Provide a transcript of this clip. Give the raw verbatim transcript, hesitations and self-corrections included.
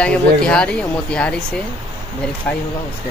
जाएंगे मोतिहारी, और मोतिहारी से वेरीफाई होगा उसके।